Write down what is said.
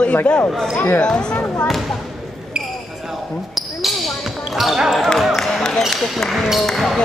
Like, yeah.